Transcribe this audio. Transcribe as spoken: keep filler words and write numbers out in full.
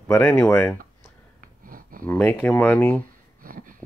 But anyway, making money.